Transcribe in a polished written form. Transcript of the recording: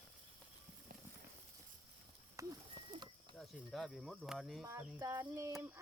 Sa sinda, bi mo, duha ni. Magtanim.